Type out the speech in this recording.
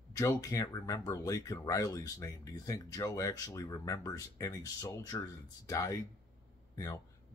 Joe can't remember Laken Riley's name. Do you think Joe actually remembers any soldier that's died? You know,